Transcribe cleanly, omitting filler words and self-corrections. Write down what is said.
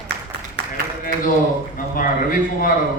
ಎರಡನೇದು ನಮ್ಮ ರವಿಕುಮಾರ್ ಅವರು.